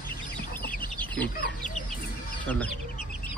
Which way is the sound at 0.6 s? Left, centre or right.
Centre.